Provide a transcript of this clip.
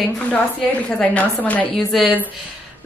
From Dossier, because I know someone that uses